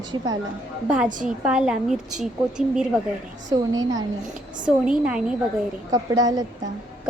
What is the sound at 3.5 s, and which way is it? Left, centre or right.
Speech, centre.